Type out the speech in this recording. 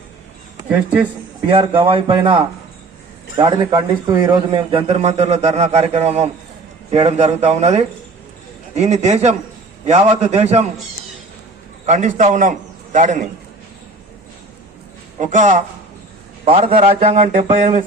Justice BR Gavai పైన దాడిని ఖండిస్తూ ఈరోజు మేము జంతర్ మంతర్లో ధర్నా కార్యక్రమం చేయడం జరుగుతూ ఉన్నది. దీన్ని దేశం, యావత్ దేశం ఖండిస్తూ ఉన్నాం దాడిని. ఒక భారత రాజ్యాంగం 78.